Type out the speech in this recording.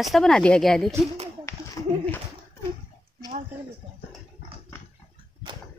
रास्ता बना दिया गया है, देखिए।